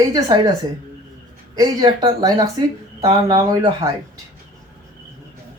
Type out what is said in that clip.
এই যে সাইড আছে, এই যে একটা লাইন আঁকছি, তার নাম হইল হাইট।